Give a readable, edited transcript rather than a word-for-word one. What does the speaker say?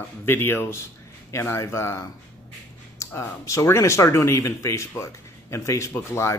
Videos, and so we're going to start doing even Facebook and Facebook Live.